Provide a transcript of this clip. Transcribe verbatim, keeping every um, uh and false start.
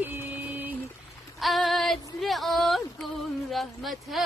اجر آن گل رحمت.